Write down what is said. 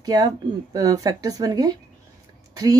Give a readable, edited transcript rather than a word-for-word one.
क्या फैक्टर्स बन गए, 3।